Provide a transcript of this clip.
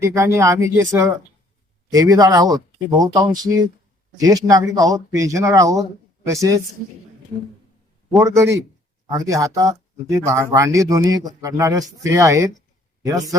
ठिकाणी आम्ही जे ठेवीदार आहोत ते बहुतांशी ज्येष्ठ नागरिक आहोत, पेन्शनर आहोत, तसेच गोरगरीब अगदी हाता म्हणजे भांडी धुणी करणाऱ्या स्त्रिया आहेत. या.